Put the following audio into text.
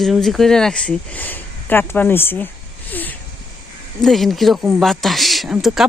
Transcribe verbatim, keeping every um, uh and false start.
করে রাখছি, কাঠ বানাইছি। দেখেন কিরকম বাতাস। আমি তো কাপ।